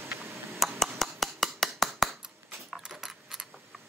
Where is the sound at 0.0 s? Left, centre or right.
Right.